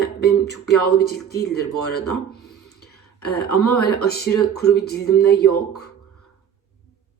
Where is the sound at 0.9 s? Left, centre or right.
Left.